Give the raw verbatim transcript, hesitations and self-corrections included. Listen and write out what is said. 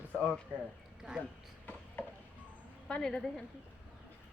ওকে। পানিটা দেখেন।